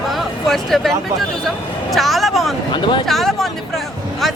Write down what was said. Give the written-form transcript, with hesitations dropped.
First benefit చూసాం, చాలా బాగుంది, చాలా బాగుంది. ఆ.